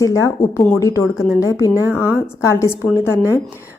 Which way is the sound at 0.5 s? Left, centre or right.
Left.